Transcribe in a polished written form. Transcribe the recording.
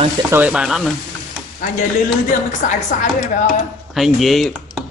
ទៅឲ្យបានអត់ណា អញនិយាយលឺលឺទៀតមិនខ្សែខ្សែទេបែប ហើយនិយាយ។